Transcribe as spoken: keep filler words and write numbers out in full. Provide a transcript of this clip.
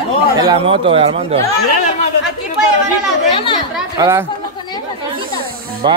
Es la moto de Armando. Aquí puede llevar a la de Hola. Va.